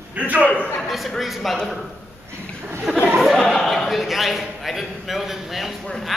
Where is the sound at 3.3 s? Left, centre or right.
Centre.